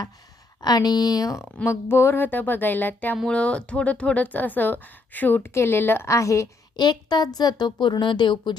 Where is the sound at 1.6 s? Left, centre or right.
Left.